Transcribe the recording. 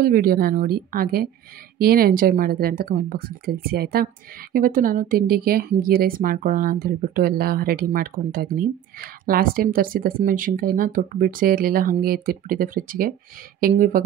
Full ವೀಡಿಯೋನ ನೋಡಿ, ಹಾಗೆ ಏನು ಎಂಜಾಯ್ ಮಾಡಿದ್ರೆ ಅಂತ ಕಮೆಂಟ್ ಬಾಕ್ಸಲ್ಲಿ ತಿಳಿಸಿ ಆಯಿತಾ. ಇವತ್ತು ನಾನು ತಿಂಡಿಗೆ ಗೀ ರೈಸ್ ಮಾಡ್ಕೊಳ್ಳೋಣ ಅಂತ ಹೇಳ್ಬಿಟ್ಟು ಎಲ್ಲ ರೆಡಿ ಮಾಡ್ಕೊತಾ ಇದ್ದೀನಿ. ಲಾಸ್ಟ್ ಟೈಮ್ ತರಿಸಿದ ಹಸಿಮೆಣ್ಸಿನ್ಕಾಯಿನ ತೊಟ್ಟು ಬಿಡಿಸೇ ಇರಲಿಲ್ಲ, ಹಾಗೆ ಎತ್ತಿಟ್ಬಿಟ್ಟಿದ್ದೆ ಫ್ರಿಜ್ಗೆ. ಹೆಂಗೂ ಇವಾಗ.